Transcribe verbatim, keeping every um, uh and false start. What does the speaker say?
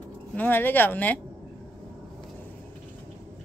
Não é legal, né?